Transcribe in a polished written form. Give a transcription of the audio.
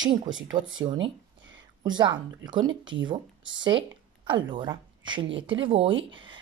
5 situazioni usando il connettivo se, allora. Sceglietele voi.